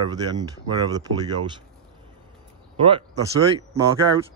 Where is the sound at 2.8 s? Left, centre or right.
Centre.